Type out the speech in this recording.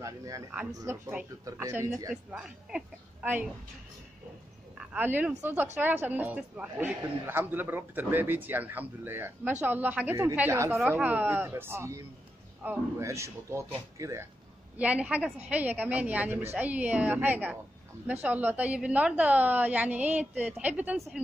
علينا يعني. علي صوتك شوية بنربي التربية بيتي عشان الناس يعني. تسمع. أيوه، علي لهم صوتك شوية عشان الناس تسمع. بقول لك الحمد لله بنربي تربيه بيتي يعني، الحمد لله يعني. ما شاء الله حاجتهم حلوة بندي علفة صراحة. وبندي برسيم وعرش بطاطا كده يعني. يعني حاجة صحية كمان، يعني الحمد لله تمام. مش اي حاجة. الحمد ما شاء الله. طيب النهارده يعني إيه تحب تنصح؟